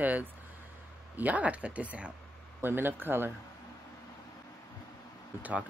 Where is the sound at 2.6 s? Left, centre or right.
Right.